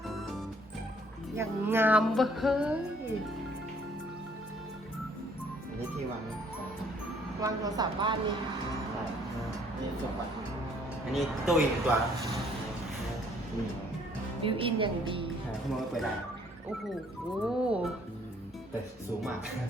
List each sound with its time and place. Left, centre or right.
0.1 s music: centre
7.4 s a woman's voice: centre
11.1 s music: centre
14.4 s a woman's voice: centre
15.8 s music: centre
17.4 s music: centre